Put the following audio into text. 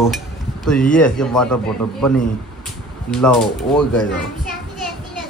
तो ये है कि वाटर बॉटल बनी। लाओ ओ गए।